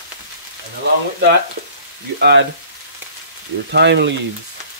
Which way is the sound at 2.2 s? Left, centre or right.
Right.